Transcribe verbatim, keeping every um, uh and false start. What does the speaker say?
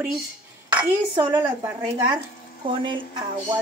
Y solo las va a regar con el agua.